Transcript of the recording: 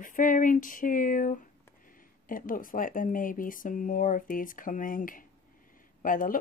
Referring to, it looks like there may be some more of these coming. By the